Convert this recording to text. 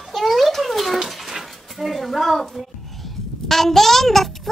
Can we turn it off? There's a rope. And then the